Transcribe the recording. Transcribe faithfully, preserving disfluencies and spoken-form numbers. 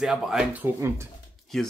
Sehr beeindruckend. Hier